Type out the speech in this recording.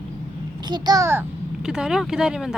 기다려. 기다려? 기다리면.